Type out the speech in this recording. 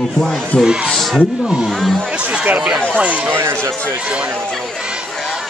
Flag, folks. Hold on. This has got to be a plane. Joiner's upset. Joiner was open.